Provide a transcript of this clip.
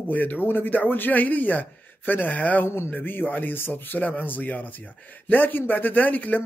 ويدعون بدعوى الجاهلية، فنهاهم النبي عليه الصلاة والسلام عن زيارتها. لكن بعد ذلك لم